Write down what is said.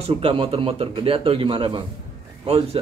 Suka motor-motor gede atau gimana, Bang? Kalau bisa.